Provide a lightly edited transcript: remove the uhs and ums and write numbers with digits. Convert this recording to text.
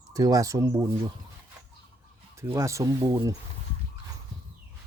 ถือว่าสมบูรณ์อยู่ ถือว่าสมบูรณ์